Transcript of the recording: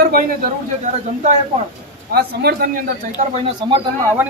ચૈતરભાઈને જરૂર છે ત્યારે જનતાએ પણ આ સમર્થનની અંદર ચૈતરભાઈના સમર્થનમાં આવવાની.